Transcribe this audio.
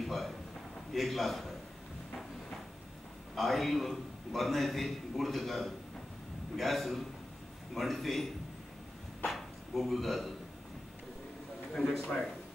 Fire, A class fire. Oil burn అయితే బూడిద కాదు, గ్యాస్ మండితే బొగ్గు కాదు. And expired.